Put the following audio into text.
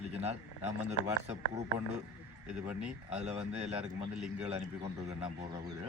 சொன்னால் நான் வந்து ஒரு வாட்ஸ்அப் குரூப் ஒன்று இது பண்ணி அதில் வந்து எல்லாருக்கும் வந்து லிங்குகள் அனுப்பி கொண்டிருக்கேன் நான் போடுற வீடு.